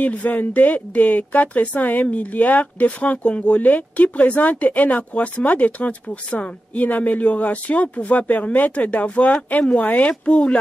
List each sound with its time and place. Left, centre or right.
0.0 s speech: left